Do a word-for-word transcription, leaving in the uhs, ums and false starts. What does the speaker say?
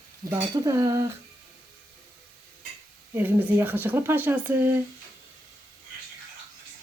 Baldudaq. Evimizin yakışıklı paşası.